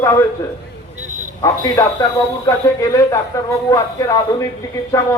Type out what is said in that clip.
হয়েছে। আপনি ডাক্তারবাবুর কাছে গেলে ডাক্তারবাবু আজকের আধুনিক চিকিৎসা।